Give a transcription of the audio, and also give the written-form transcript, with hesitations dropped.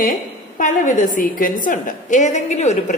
പലവിധ സീക്വൻസ് ഉണ്ട്. ഏതെങ്കിലും ഒരു